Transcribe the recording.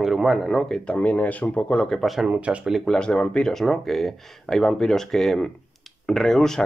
Humana, ¿no? Que también es un poco lo que pasa en muchas películas de vampiros, ¿no? Que hay vampiros que rehúsan.